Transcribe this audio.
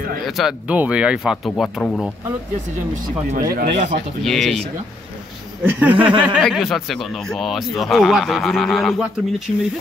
Cioè, dove hai fatto 4-1? Allora, TS Championship prima girata. Lei ha fatto finale Yay. Jessica. È chiuso al secondo posto. Oh, guarda che per il livello 4 1500 difesa.